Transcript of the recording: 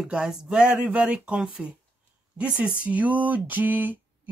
Guys, very, very comfy. This is UGUGG.